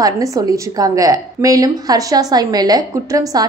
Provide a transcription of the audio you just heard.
சொல்லிட்டு இருக்காங்க. மேலும் ஹர்ஷா சாய் மேல குற்றம்.